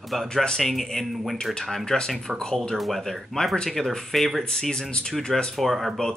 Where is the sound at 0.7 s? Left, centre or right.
Centre.